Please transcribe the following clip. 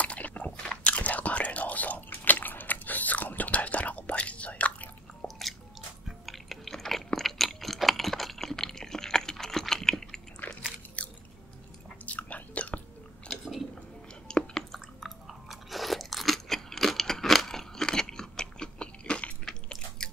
사과를 넣어서 소스가 엄청 달달하고 맛있어요. 만두.